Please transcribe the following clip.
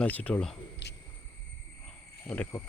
വെച്ചിട്ടുള്ളൂ. ഇവിടേക്കൊക്കെ.